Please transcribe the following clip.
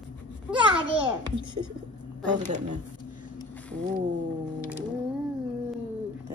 Yeah, there. Hold it up now. Ooh.